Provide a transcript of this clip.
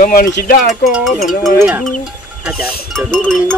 Mas nws tsis daj koj.